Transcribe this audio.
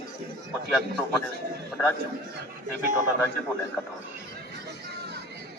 প্রতি আক্রমণে রাজু, দেবীতলা রাজিবুল একাদশ।